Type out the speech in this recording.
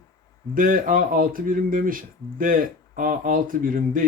DA 6 birim demiş. DA 6 birim değil.